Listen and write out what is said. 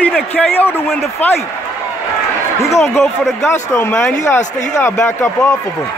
Need a KO to win the fight. He gonna go for the gusto, man. You gotta back up off of him.